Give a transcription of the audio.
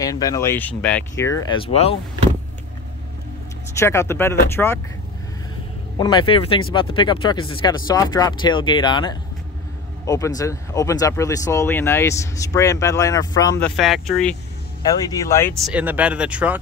And ventilation back here as well. Let's check out the bed of the truck. One of my favorite things about the pickup truck is it's got a soft drop tailgate on it. Opens up really slowly and nice. Spray and bedliner from the factory. LED lights in the bed of the truck.